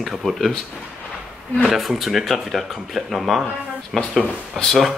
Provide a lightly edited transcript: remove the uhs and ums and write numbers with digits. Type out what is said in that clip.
Kaputt ist. Aber der funktioniert gerade wieder komplett normal. Was machst du? Achso.